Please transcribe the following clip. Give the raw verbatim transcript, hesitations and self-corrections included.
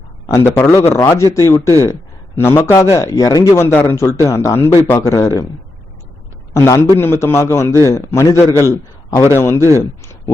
அந்த பரலோக ராஜ்யத்தை விட்டு நமக்காக இறங்கி வந்தாருன்னு சொல்லிட்டு அந்த அன்பை பார்க்குறாரு. அந்த அன்பின் நிமித்தமாக வந்து மனிதர்கள் அவரை வந்து.